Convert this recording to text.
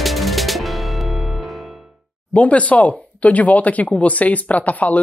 Bom, pessoal, tô de volta aqui com vocês para estar falando